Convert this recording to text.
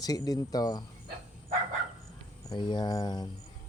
Din to. Ayan.